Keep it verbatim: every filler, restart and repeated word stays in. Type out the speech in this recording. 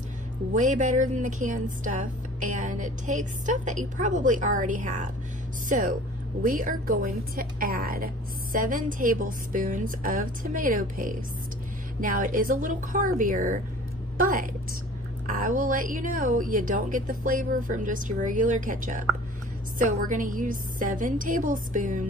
Way better than the canned stuff, and it takes stuff that you probably already have. So we are going to add seven tablespoons of tomato paste. Now it is a little carbier, but I will let you know you don't get the flavor from just your regular ketchup. So we're gonna use seven tablespoons.